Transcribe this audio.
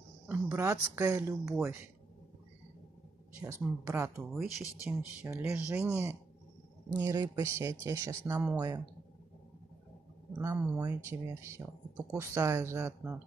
Братская любовь. Сейчас мы брату вычистим все. Лежи, не рыпайся, я тебя сейчас намою. Намою тебе все. И покусаю заодно.